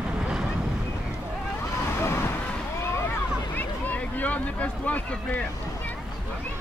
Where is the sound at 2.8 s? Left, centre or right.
Left.